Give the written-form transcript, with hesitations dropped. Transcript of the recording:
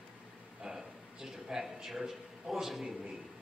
Sister Pat in church, always being mean.